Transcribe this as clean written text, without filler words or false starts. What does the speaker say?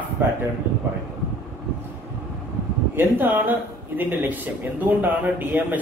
Pattern എന്ന് പറയുന്നത്. എന്താണ് ഇതിന്റെ ലക്ഷ്യം? എന്തുകൊണ്ടാണ് DMH